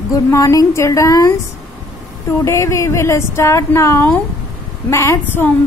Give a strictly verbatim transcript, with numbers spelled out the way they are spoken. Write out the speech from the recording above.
Good morning, children. Today we will start now maths.